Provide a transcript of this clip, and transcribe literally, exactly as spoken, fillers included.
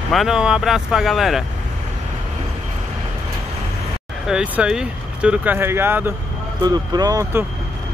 Mano, um abraço pra galera. É isso aí, tudo carregado, tudo pronto.